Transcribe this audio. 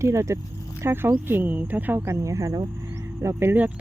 ที่เราจะถ้าเขากิ่งเท่าๆกันเงี้ยค่ะแล้ว เราไปเลือก